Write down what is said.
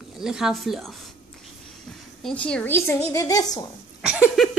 Look how fluff. And she recently did this one.